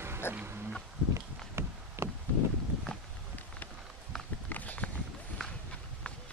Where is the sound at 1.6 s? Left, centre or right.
Right.